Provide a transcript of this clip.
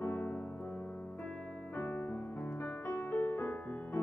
(no speech)